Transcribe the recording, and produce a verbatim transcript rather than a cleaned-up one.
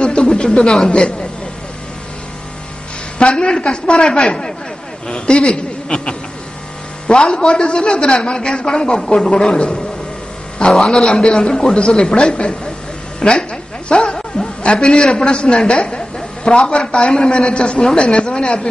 చూస్తూ కూర్చుంటున్నాం అంతే. Permanent customer అయిపోయాం టీవీకి. వాళ్ళు కోటీశ్వర్లు అవుతున్నారు, మనకి వేసుకోవడానికి ఒక కోటి కూడా ఉండదు. ఆ ఓనర్లు ఎండీలు అందరూ కోటీశ్వర్లు ఎప్పుడూ అయిపోయారు, right? So happy new year ఎప్పుడు వస్తుందంటే ప్రాపర్ టైంని మేనేజ్ చేసుకున్నప్పుడు నిజమైన హ్యాపీ.